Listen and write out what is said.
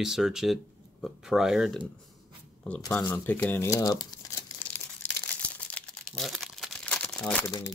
Research it, but prior, wasn't planning on picking any up. But I like to bring you